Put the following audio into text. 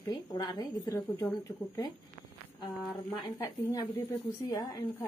ᱯᱮ ᱚᱲᱟᱜ ᱨᱮ ᱜᱤᱫᱽᱨᱟᱹ ᱠᱚ ᱡᱚᱢ ᱦᱚᱪᱚ ᱠᱚᱯᱮ᱾ ᱟᱨ ᱢᱟ ᱮᱱᱠᱷᱟᱡ ᱛᱮᱦᱮᱧᱟᱜ ᱵᱷᱤᱰᱤᱭᱳ ᱯᱮ ᱠᱩᱥᱤᱭᱟᱜᱼᱟ ᱮᱱᱠᱷᱟᱡ᱾